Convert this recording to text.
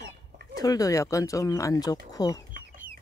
털도 약간 좀 안 좋고.